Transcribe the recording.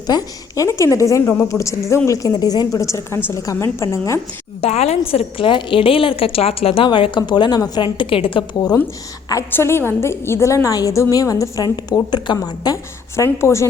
எனக்கு இந்த டிசைன் ரொம்ப பிடிச்சிருந்தது. உங்களுக்கு இந்த டிசைன் பிடிச்சிருக்கான்னு சொல்லி கமெண்ட் பண்ணுங்கள். பேலன்ஸ் இருக்கிற இடையில இருக்க கிளாத்தில் தான் வழக்கம் போல் நம்ம ஃப்ரண்ட்டுக்கு எடுக்க போகிறோம். ஆக்சுவலி வந்து இதில் நான் எதுவுமே வந்து ஃப்ரண்ட் போட்டிருக்க மாட்டேன். Front portion.